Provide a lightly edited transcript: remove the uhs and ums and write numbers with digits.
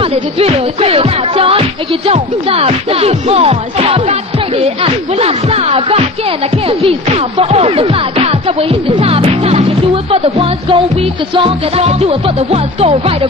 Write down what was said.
The thrill, thrill out, y'all, and you don't stop, keep on, stop, rock, turn it out. When I stop rockin', I can't be stopped. For all the fly guys that will hit the top. I can do it for the ones go weak or strong, and I can do it for the ones go right.